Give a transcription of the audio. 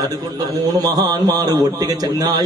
അതുകൊണ്ട് മൂന്ന് മഹാന്മാർ ഒട്ടിക ചങ്ങായി.